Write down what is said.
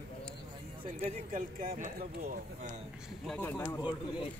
शंकर जी कल क्या मतलब वो क्या करना है मतलब?